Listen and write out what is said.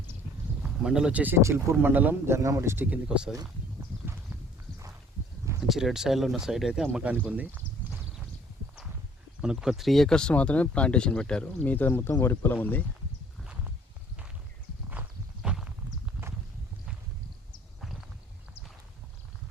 మండలం వచ్చేసి చిల్పూర్ మండలం, జనగామ డిస్టిక్ కిందకి వస్తుంది. మంచి రెడ్ సైడ్లో ఉన్న సైట్ అయితే అమ్మకానికి ఉంది. మనకు ఒక 3 ఏకర్స్ మాత్రమే ప్లాంటేషన్ పెట్టారు, మిగతా మొత్తం వరి పొలం ఉంది.